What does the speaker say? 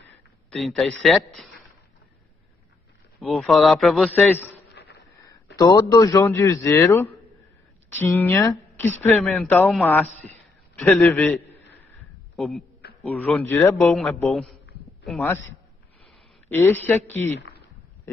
37. Vou falar para vocês. Todo John Deerezeiro tinha que experimentar o Massey pra ele ver. O John Deere é bom, é bom. O Massey. Esse aqui.